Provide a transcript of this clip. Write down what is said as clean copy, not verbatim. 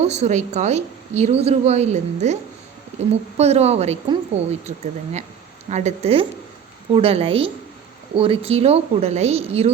சுரைக்காய் 20 ரூபாயிலேருந்து 30 ரூபா வரைக்கும் போயிட்டுருக்குதுங்க. அடுத்து புடலை, ஒரு கிலோ புடலை.